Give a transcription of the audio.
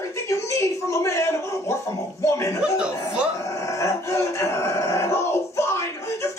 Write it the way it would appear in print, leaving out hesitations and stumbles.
Everything you need from a man or from a woman. What the fuck? Oh, fine. You've